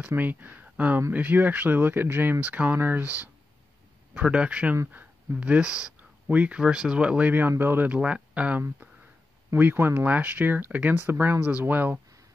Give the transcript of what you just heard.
With me. If you actually look at James Conner's production this week versus what Le'Veon Bell did week 1 last year against the Browns as well,